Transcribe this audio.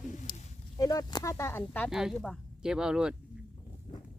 ไอ้รถถ้าตาอันตัดเอาอยู่บ่ เก็บเอาโลด